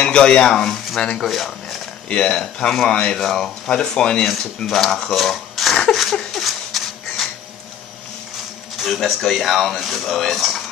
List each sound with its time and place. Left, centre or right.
0.0 s speech: centre
2.0 s speech: centre
2.4 s speech: centre
2.9 s speech: centre
4.6 s speech: centre
5.9 s a sound: centre
8.9 s speech: centre